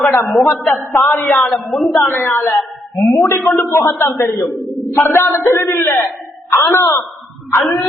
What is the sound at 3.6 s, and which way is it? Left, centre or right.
Speech, left.